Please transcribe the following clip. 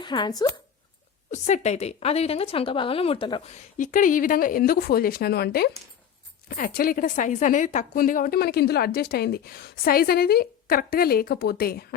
Hands set అవుతాయి. అదేవిధంగా చంక భాగంలో ముడతలు రావు. ఇక్కడ ఈ విధంగా ఎందుకు ఫోల్డ్ చేసినాను అంటే యాక్చువల్లీ ఇక్కడ సైజ్ అనేది తక్కువ ఉంది కాబట్టి మనకి ఇందులో అడ్జస్ట్ అయింది. సైజ్ అనేది కరెక్ట్గా లేకపోతే,